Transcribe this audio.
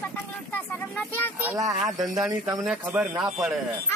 પતંગ લૂંટતા શરમ નથી આવતી? અલા, આ ધંધાની તમને ખબર ના પડે.